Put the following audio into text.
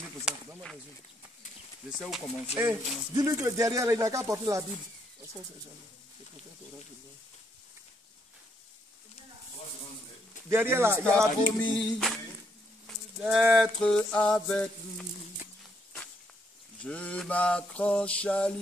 Je sais où commencer. Eh, dis-lui que derrière, il n'a qu'à porter la Bible. Parce qu'on sait jamais. Le prophète aura besoin. Derrière là, il y a la Bible. Promis d'être avec lui. Je m'accroche à lui.